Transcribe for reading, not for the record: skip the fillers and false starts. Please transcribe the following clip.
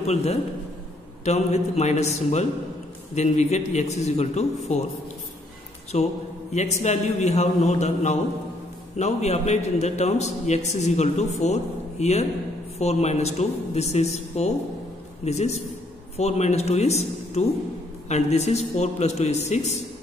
The term with minus symbol, then we get x is equal to 4. So x value we have know that now. Now we apply it in the terms x is equal to 4. Here 4 minus 2, this is 4, this is 4 minus 2 is 2, and this is 4 plus 2 is 6.